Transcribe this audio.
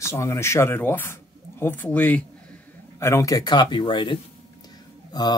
So I'm going to shut it off. Hopefully I don't get copyrighted.